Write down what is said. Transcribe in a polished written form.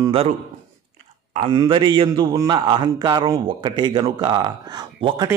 అందరి యందు ఉన్న అహంకారం ఒక్కటే గనుక ఒకటే.